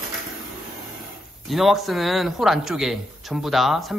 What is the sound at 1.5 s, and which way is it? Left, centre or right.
A man's voice, centre.